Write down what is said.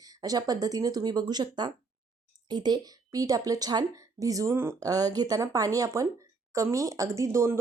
अशा पद्धतीने तुम्ही बघू शकता, इथे पीठ आपलं छान भिजवून घेताना पाणी आपण कमी अगदी दोन